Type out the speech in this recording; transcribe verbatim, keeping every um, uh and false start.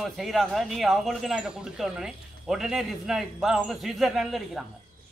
செய்கிறாங்க. நீங்கள் அவங்களுக்கு நான் இதை கொடுத்த உடனே உடனே ரிஸ்னா இக்பால் அவங்க சுவிட்சர்லாண்டில் இருக்கிறாங்க.